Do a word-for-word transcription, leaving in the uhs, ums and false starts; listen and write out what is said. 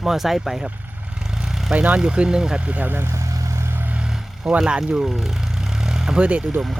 มอเตอร์ไซค์ไปครับ ไปนอนอยู่คืนนึงครับอยู่แถวนั้นครับ เพราะว่าหลานอยู่ อำเภอเดชอุดม